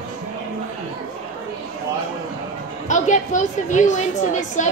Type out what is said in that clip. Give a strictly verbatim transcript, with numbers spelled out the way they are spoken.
I'll get both of you into this level.